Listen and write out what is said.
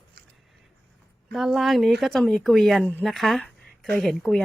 ด้านล่างนี้ก็จะมีเกวียนนะคะ เคยเห็นเกวียน